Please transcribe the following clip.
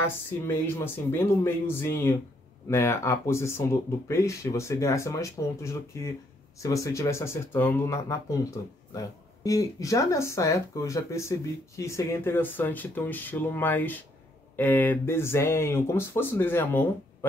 Mesmo assim, bem no meiozinho, né, a posição do peixe, você ganhasse mais pontos do que se você estivesse acertando na ponta, né? E já nessa época eu já percebi que seria interessante ter um estilo mais desenho, como se fosse um desenho à mão.